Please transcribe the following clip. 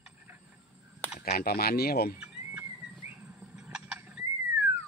อาการประมาณนี้ครับผม